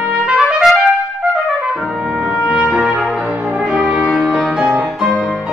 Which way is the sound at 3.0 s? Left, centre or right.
Centre.